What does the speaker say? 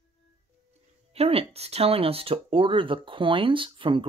Here it's telling us to order the coins from